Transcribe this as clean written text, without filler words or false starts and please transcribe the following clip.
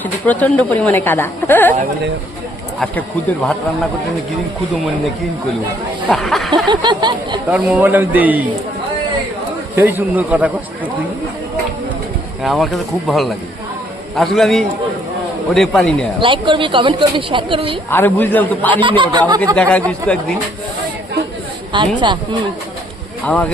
শুধু প্রচন্ড পরিমাণে কাদা। তাই বলে আজকে খুদের ভাত রান্না করতে কিদিন খুদো মনে না কিদিন করবো, তার মোবাইল আমি দেই, সেই সুন্দর কথা কষ্ট তুই। হ্যাঁ, আমার কাছে খুব ভালো লাগে। আসলে আমি ওটা পারি না। লাইক করবি, কমেন্ট করবি, শেয়ার করবি। আরে বুঝলাম তো, পারি না ওটা, আমাকে দেখায় দিস তো একদিন। আচ্ছা, হুম। আমাকে।